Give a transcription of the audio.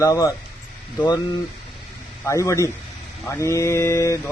मुलावर दोन आई वडील आणि दोन.